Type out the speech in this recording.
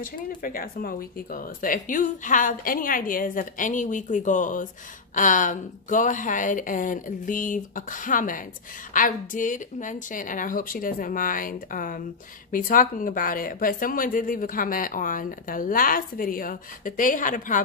I need to figure out some more weekly goals. So if you have any ideas of any weekly goals, go ahead and leave a comment. I did mention, and I hope she doesn't mind me talking about it, but someone did leave a comment on the last video that they had a problem.